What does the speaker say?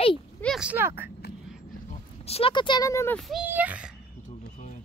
Hey, weer slak. Slakkenteller nummer 4.